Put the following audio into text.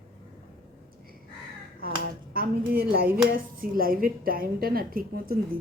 আর আমি যে লাইভে আসছি, লাইভের টাইমটা না ঠিক মতন।